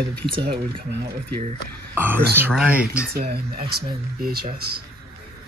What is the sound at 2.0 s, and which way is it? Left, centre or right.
Speech, centre.